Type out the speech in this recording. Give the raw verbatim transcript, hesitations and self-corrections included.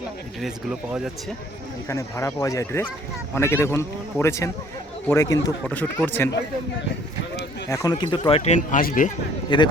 ড্রেসগুলো পাওয়া যাচ্ছে, এখানে ভাড়া পাওয়া যায় ড্রেস। অনেকে দেখুন পরেছেন, পরে কিন্তু ফটোশ্যুট করছেন। এখনও কিন্তু টয় ট্রেন আসবে। এ দেখুন।